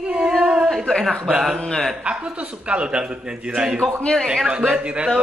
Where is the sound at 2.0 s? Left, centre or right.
Right.